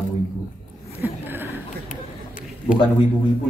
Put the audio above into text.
Wibu. Bukan wibu-wibu.